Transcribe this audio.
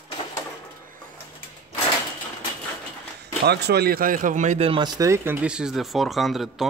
Actually, I have made a mistake, and this is the 400 ton.